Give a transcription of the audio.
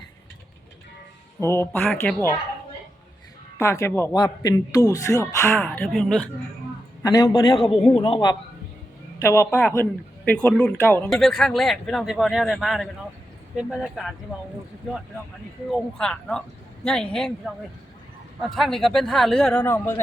โอ้ ป้าแกบอกว่าเป็นตู้เสื้อผ้าเด้อพี่น้องเด้อ อันนี้บ่าวแนวก็บ่ฮู้เนาะว่า แต่ว่าป้าเพิ่นเป็นคนรุ่นเก่าเนาะ นี่เป็นครั้งแรกพี่น้องที่บ่าวแนวได้มาเลยพี่น้อง เป็นบรรยากาศที่ว่า โอ้ สุดยอดพี่น้อง อันนี้คือองค์พระเนาะ ใหญ่แฮงพี่น้องเอ้ย มาทางนี้ก็เป็นท่าเรือเนาะน้อง เบิ่ง